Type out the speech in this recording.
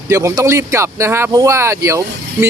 เดี๋ยวผมต้องรีบกลับนะฮะเพราะว่าเดี๋ยวมี